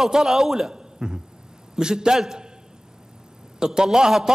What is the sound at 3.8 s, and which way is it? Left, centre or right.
Speech, centre.